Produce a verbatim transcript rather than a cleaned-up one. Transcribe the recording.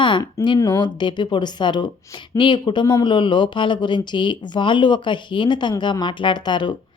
నిన్ను దెప్పి పొడుస్తారు. నీ కుటుంబంలో లోపాల గురించి వాళ్ళు ఒక హీనతంగా మాట్లాడతారు.